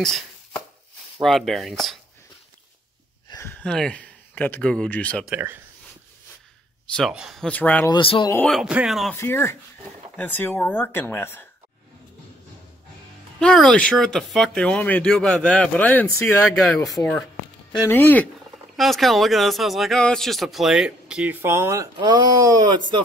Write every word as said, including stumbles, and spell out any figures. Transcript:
Rod bearings. I got the go-go juice up there. So let's rattle this little oil pan off here and see what we're working with. Not really sure what the fuck they want me to do about that, but I didn't see that guy before. And he, I was kind of looking at this, I was like, oh, it's just a plate. Keep following it. Oh, it's the